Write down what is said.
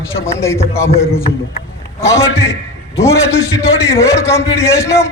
1,00,000 మంది అయితే రాబోయే రోజుల్లో. కాబట్టి దూరదృష్టితోటి ఈ రోడ్డు కంప్లీట్ చేసినాం.